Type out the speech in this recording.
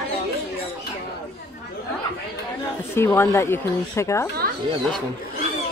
I see one that you can pick up. Yeah, this one.